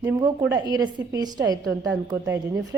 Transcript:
ನಿಮಗೂ ಕೂಡ ಈ ರೆಸಿಪಿ ಇಷ್ಟ ಆಯಿತು ಅಂತ ಅನ್ಕೋತಾ ಇದ್ದೀನಿ.